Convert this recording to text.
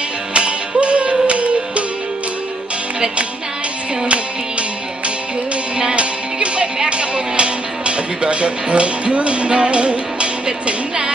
Woo, that tonight's gonna be a good night. You can play back up over there. I can be back up. A good night. That tonight.